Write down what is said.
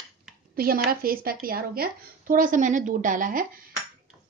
तो ये हमारा फेस पैक तैयार हो गया। थोड़ा सा मैंने दूध डाला है।